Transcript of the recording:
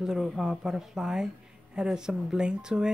Little butterfly, added some bling to it.